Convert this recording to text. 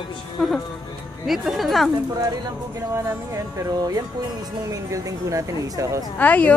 Dito na lang. Temporary lang po ginawa namin yan, pero yan po yung mismong main building po natin, Isa House. Ayun.